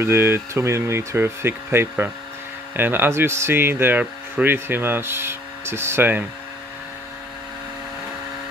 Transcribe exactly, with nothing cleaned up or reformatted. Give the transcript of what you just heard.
The two millimeter thick paper, and as you see, they are pretty much the same.